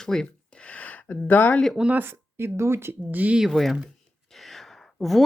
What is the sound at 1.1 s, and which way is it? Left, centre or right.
Speech, left.